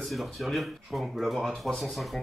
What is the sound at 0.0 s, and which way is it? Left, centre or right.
Speech, centre.